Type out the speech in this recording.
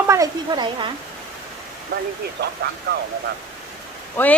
บ้านเลขที่เท่าไหร่คะ บ้านเลขที่239นะครับ โอ้ย